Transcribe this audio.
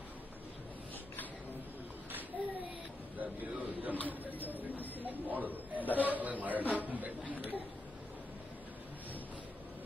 మీరు.